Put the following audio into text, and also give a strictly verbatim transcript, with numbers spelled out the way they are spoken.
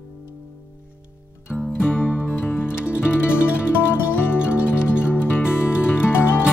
(no speech)